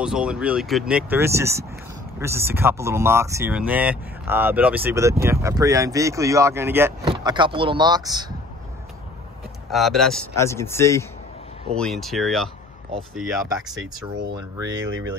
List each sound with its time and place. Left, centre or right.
0.0 s speech: centre
9.7 s speech: centre
13.1 s speech: centre
14.2 s speech: centre
14.9 s speech: right